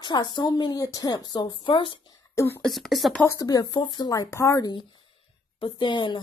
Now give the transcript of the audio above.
Tried so many attempts. So first, it's supposed to be a 4th of July party, but then.